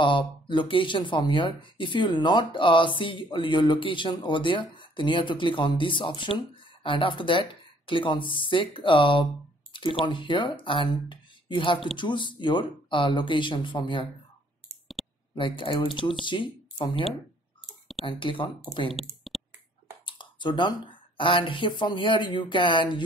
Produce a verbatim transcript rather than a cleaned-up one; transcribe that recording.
uh, location from here. If you will not uh, see your location over there, then you have to click on this option, and after that click on sec, uh, click on here, and you have to choose your uh, location from here. Like I will choose G from here and click on open. So done. And here from here you can